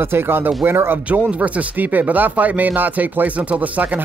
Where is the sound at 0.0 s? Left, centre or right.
Right.